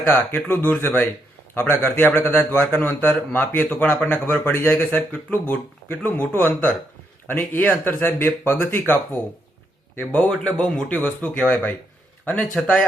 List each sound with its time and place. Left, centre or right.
0.0 s a man's voice: left
10.2 s a man's voice: centre